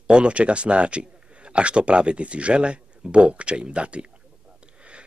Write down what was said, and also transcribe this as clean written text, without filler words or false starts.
Ono će ga snaći, a što pravednici žele, Bog će im dati.